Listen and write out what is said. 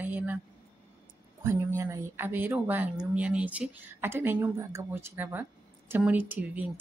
Yenna kwanyumya naye abeere oba anyumya neki, ate n'ennyumba nga bw'okiraba temuli TV.